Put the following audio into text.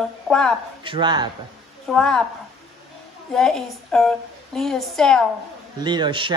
Crab. Crab. Crab. There is a little shell. Little shell.